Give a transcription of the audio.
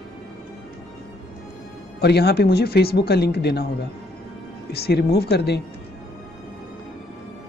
और यहाँ पे मुझे फेसबुक का लिंक देना होगा। इसे रिमूव कर दें।